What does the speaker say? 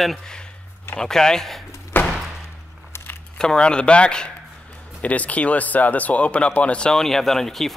Okay. Come around to the back. It is keyless. This will open up on its own. You have that on your key.